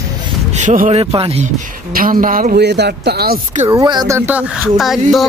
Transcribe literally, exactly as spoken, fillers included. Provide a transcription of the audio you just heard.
শহরে পানি, ঠান্ডার ওয়েদারটা, আজকের ওয়েদারটা একদম।